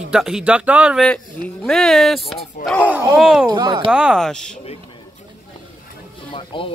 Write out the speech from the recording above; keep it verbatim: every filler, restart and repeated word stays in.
He, du- he ducked out of it. He missed. Oh, my gosh.